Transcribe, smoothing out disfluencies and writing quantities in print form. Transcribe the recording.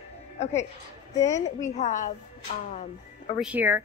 Okay, then we have over here.